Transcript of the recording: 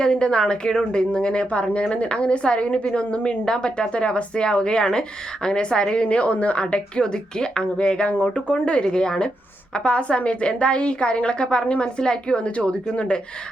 അതിന്റെ നാണക്കേടുണ്ട് ഇന്നിങ്ങനെ പറഞ്ഞങ്ങനെ അങ്ങനെ സരയുവിന് പിന്നെ ഒന്നും മിണ്ടാൻ പറ്റാത്തൊരവസ്ഥയാവുകയാണ്. അങ്ങനെ സരയുവിനെ ഒന്ന് അടക്കി ഒതുക്കി വേഗം അങ്ങോട്ട് കൊണ്ടുവരികയാണ്. അപ്പൊ ആ സമയത്ത് എന്താ ഈ കാര്യങ്ങളൊക്കെ പറഞ്ഞ് മനസ്സിലാക്കിയോ എന്ന് ചോദിക്കുന്നുണ്ട്.